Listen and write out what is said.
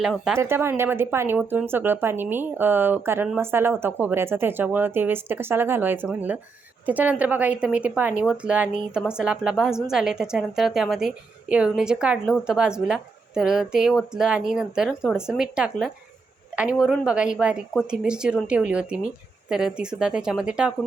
होता. तर त्या भांड्यामध्ये पाणी ओतून सगळं पाणी मी, कारण मसाला होता खोबऱ्याचा, त्याच्यामुळं ते वेस्ट कशाला घालवायचं म्हणलं. त्याच्यानंतर बघा इथं मी ते पाणी ओतलं आणि इथं मसाला आपला भाजून झाला. त्याच्यानंतर त्यामध्ये येळूने जे काढलं होतं बाजूला तर ते ओतलं आणि नंतर थोडंसं मीठ टाकलं आणि वरून बघा ही बारीक कोथिंबीर चिरून ठेवली होती मी, तर तीसुद्धा त्याच्यामध्ये टाकून.